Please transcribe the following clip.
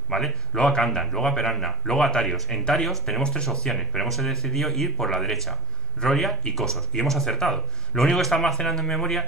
¿Vale? Luego a Kandan, luego a Peranna, luego a Tarios. En Tarios tenemos tres opciones, pero hemos decidido ir por la derecha, Roria y Cosos, y hemos acertado. Lo único que está almacenando en memoria